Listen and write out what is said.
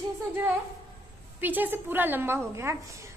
पीछे से जो है, पीछे से पूरा लंबा हो गया है।